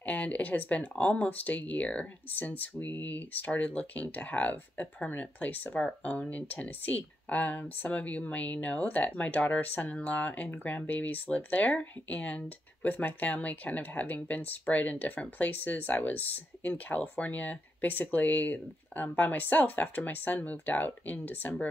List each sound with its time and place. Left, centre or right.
0.0 s speech: centre